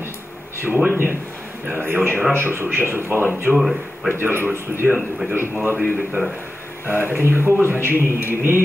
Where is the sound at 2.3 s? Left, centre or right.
Right.